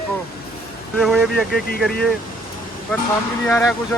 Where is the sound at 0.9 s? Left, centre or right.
Centre.